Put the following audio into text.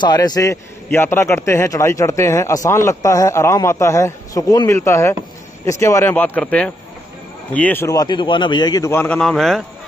सहारे से यात्रा करते हैं, चढ़ाई चढ़ते हैं, आसान लगता है, आराम आता है, सुकून मिलता है। इसके बारे में बात करते हैं। ये शुरुआती दुकान है भैया की, दुकान का नाम है।